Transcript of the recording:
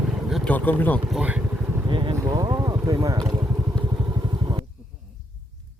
เดี๋ยวจอดก่อนพี่น้อง โอ้ย แม่นบ่ เคยมาแล้วบ่